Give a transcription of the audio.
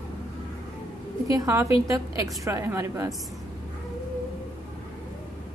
देखिए half inch तक extra है हमारे पास।